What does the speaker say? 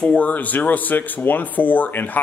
40614 and